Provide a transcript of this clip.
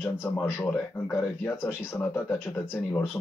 Urgență majore, în care viața și sănătatea cetățenilor sunt.